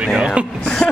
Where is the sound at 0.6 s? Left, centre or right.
Left.